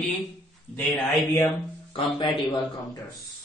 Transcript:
Then IBM compatible computers.